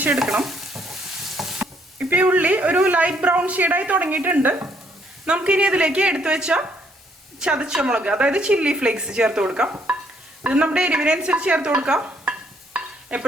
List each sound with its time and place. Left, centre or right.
0.1 s stir: centre
2.0 s a woman's voice: right
5.2 s a woman's voice: right